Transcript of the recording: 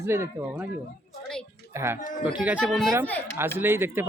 আসলেই দেখতে পাবো নাকি বল? হ্যাঁ, তো ঠিক আছে বন্ধুরা, আসলেই দেখতে।